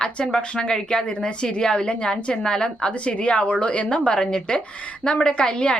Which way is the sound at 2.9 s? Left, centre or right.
Left.